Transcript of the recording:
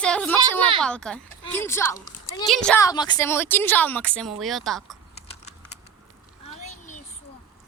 Це Максимова палка. Кінжал. Кінжал Максимовий, кінжал Максимовий, отак. А мені що?